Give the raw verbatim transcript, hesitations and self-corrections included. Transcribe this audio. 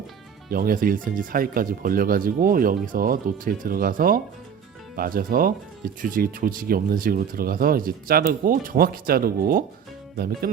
영에서 일 센티미터 사이까지 벌려가지고 여기서 노트에 들어가서 맞아서 이제 조직, 조직이 없는 식으로 들어가서 이제 자르고 정확히 자르고 그 다음에 끝.